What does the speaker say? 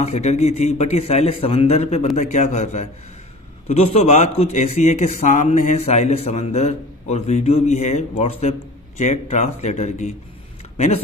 Translator की थी, but ये साहिल समंदर पे बंदा क्या कर रहा है। तो दोस्तों बात कुछ ऐसी है कि सामने है साहिल समंदर और वीडियो भी है WhatsApp chat translator की। मैंने।